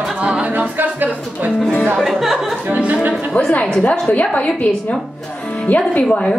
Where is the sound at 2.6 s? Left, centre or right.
Right.